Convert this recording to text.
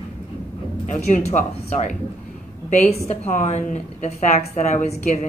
No, June 12th, sorry. Based upon the facts that I was given.